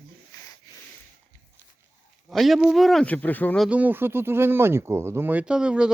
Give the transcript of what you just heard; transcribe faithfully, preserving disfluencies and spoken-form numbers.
А я був би раніше прийшов, але думав, що тут вже нема нікого. Думаю, та ви вже.